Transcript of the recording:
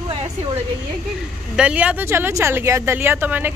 ऐसे उड़ गई है कि दलिया तो चलो चल गया, दलिया तो मैंने।